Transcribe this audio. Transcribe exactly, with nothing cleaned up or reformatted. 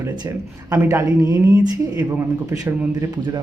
চলেছে। আমি ডালি নিয়ে নিয়েছি এবং আমি গোপেশ্বর মন্দিরে পুজো দেওয়া।